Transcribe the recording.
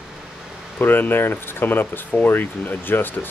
Put it in there, and if it's coming up as 4, you can adjust it.